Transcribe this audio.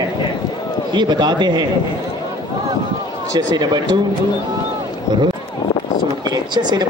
ये बताते हैं Jersey number 2 Jersey.